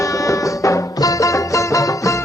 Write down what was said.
(no speech)